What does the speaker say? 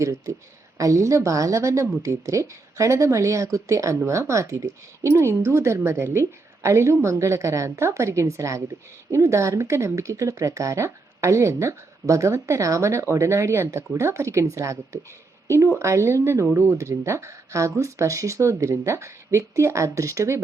ಇರುತ್ತೆ. ಅಳಿಲಿನ ಬಾಲವನ್ನ ಮುಟ್ಟಿದ್ರೆ ಹಣದ ಮಳೆಯಾಗುತ್ತೆ ಅನ್ನುವ ಮಾತಿದೆ. ಇನ್ನು ಹಿಂದೂ ಧರ್ಮದಲ್ಲಿ ಅಳಿಲು ಮಂಗಳಕರ ಅಂತ ಪರಿಗಣಿಸಲಾಗಿದೆ. ಇನ್ನು ಧಾರ್ಮಿಕ ನಂಬಿಕೆಗಳ ಪ್ರಕಾರ ಅಳಿಲನ್ನ ಭಗವಂತ ರಾಮನ ಒಡನಾಡಿ ಅಂತ ಕೂಡ ಪರಿಗಣಿಸಲಾಗುತ್ತೆ. ಇನ್ನು ಅಳಿಲನ್ನ ನೋಡುವುದರಿಂದ ಹಾಗೂ ಸ್ಪರ್ಶಿಸೋದ್ರಿಂದ ವ್ಯಕ್ತಿಯ ಅದೃಷ್ಟವೇ.